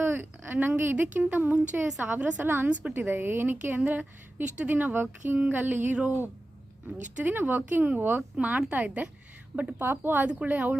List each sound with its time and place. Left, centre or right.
0.0 s a sound: right
0.8 s speech: right
2.4 s speech: right
2.6 s speech: right
3.1 s speech: right
9.7 s speech: right
10.2 s speech: right